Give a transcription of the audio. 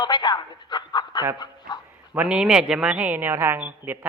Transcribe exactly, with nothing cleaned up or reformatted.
ไม่ต่ำ ครับ วันนี้แม่จะมาให้แนวทางเด็ด